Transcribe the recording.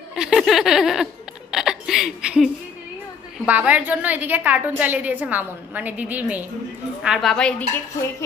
বাবার জন্য এদিকে কার্টুন চালিয়ে দিয়েছে মামুন, মানে দিদির মেয়ে। আর বাবা এদিকে খেয়ে খেয়ে।